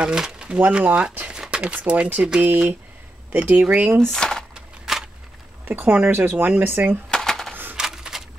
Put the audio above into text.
One lot. It's going to be the D-rings, the corners, there's one missing.